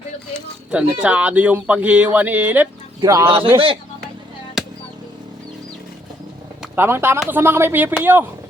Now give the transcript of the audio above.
Tansyado yung paghiwa ni Ilip. Grabe. Tamang-tama to sa mga may piyo-piyo.